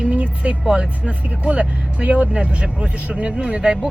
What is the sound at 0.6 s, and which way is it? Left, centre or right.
Speech, right.